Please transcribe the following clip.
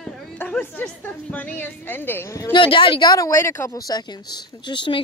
That was just the funniest ending. No, Dad, you gotta wait a couple seconds just to make